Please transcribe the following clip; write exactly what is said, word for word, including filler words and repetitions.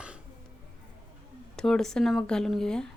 थोडंसं नमक घालून घेऊया.